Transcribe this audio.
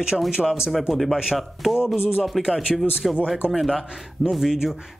Onde lá você vai poder baixar todos os aplicativos que eu vou recomendar no vídeo.